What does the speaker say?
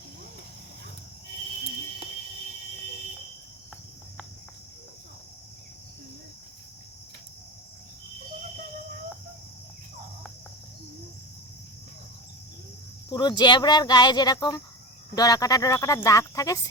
পুরো জেব্রার গায়ে যেরকম ডোরাকাটা ডোরাকাটা দাগ থাকে,